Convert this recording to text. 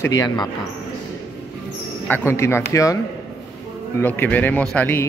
Sería el mapa. A continuación, lo que veremos allí.